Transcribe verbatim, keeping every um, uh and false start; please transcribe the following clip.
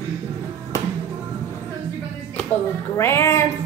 For the grand.